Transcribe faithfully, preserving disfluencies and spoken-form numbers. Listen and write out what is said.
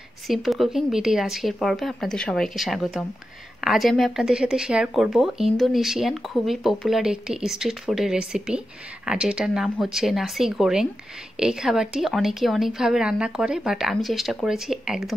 Simple cooking বিডির আজকের পর্বে আপনাদের সবাইকে স্বাগতম। আজ আমি আপনাদের সাথে শেয়ার করব ইন্দোনেশিয়ান খুবই পপুলার একটি স্ট্রিট ফুডের রেসিপি, আর যেটার নাম হচ্ছে নাসি গোরেং। এই খাবারটি অনেকে অনেকভাবে রান্না করে, বাট আমি চেষ্টা করেছি একদম।